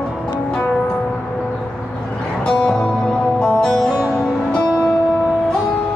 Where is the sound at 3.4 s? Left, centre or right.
Centre.